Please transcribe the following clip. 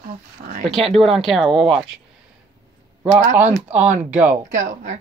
Oh, fine. We can't do it on camera. We'll watch. Rock on, go. Go.